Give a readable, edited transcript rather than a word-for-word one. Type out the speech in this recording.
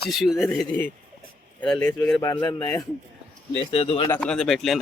Shoes आहे त्याची. याला लेस वगैरे बांधला नाही, लेस तर धुवायला टाकला तर भेटले.